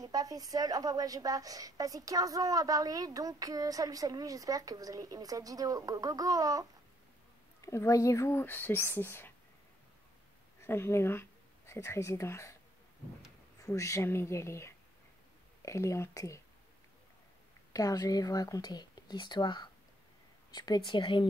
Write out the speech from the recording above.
L'ai pas fait seule. Enfin bref, j'ai pas passé 15 ans à parler. Donc salut, salut, j'espère que vous allez aimer cette vidéo. Go, go, go, hein. Voyez-vous ceci? Cette maison, cette résidence, faut jamais y aller. Elle est hantée. Car je vais vous raconter l'histoire du petit Rémi.